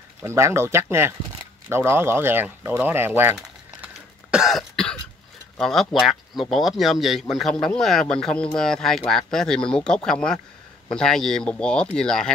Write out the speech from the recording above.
Mình bán đồ chắc nha, đâu đó rõ ràng, đâu đó đàng hoàng. Còn ốp quạt, một bộ ốp nhôm gì mình không đóng, mình không thay quạt thì mình mua cốt không á, mình thay gì một bộ ốp gì là.